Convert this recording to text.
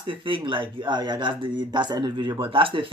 The thing, like, yeah, guys, that's the end of the video, but that's the thing.